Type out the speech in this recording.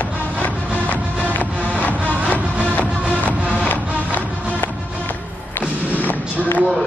To the right.